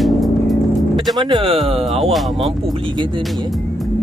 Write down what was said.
Macam mana awak mampu beli kereta ni eh?